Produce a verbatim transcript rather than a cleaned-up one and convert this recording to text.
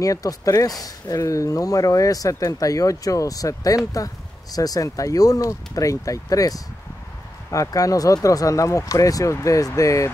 quinientos tres, el número es setenta y ocho setenta, sesenta y uno treinta y tres. Acá nosotros andamos precios desde